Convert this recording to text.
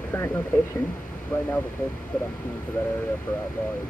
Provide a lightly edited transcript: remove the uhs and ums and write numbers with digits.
Current location. Right now, the closest that I'm seeing to that area for Outlaw is